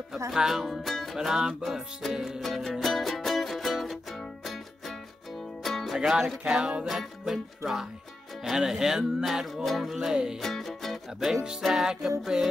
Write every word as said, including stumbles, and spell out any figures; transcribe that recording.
A pound, but I'm busted. I got a cow that went dry and a hen that won't lay, a big stack of